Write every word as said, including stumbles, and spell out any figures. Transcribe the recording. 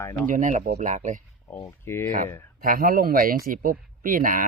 มันอยู่ในระบบหลักเลย โอเค ครับ ถ้าเฮาลงไว้จังซี่ปุ๊บปีหน้า